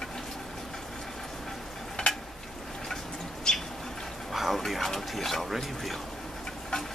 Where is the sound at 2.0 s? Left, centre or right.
Left.